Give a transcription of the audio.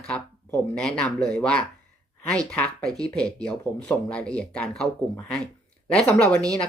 ครับ ผมแนะนำเลยว่า ให้ทักไปที่เพจเดี๋ยวผมส่งรายละเอียดการเข้ากลุ่มมาให้ และสำหรับวันนี้นะ